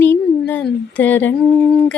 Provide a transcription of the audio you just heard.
ನಿನ್ನಂತರಂಗ.